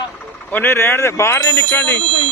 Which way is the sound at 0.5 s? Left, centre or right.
Left.